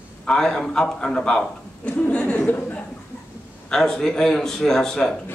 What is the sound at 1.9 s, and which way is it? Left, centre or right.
Speech, left.